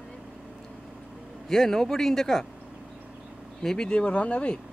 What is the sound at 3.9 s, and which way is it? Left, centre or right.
Speech, left.